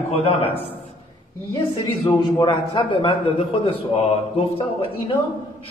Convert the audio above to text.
کدام است؟ یه سری زوج مرتب به من داده خود سوال، گفته آقا اینا.